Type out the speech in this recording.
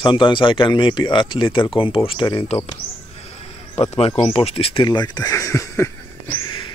Sometimes I can maybe add little composter in top, but my compost is still like that.